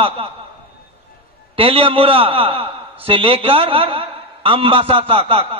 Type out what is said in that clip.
तेलियामुरा से लेकर अंबासा तक।